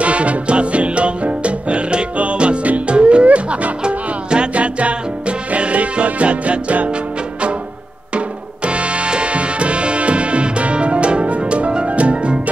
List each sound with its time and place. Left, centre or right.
0.0 s music: right
8.6 s music: right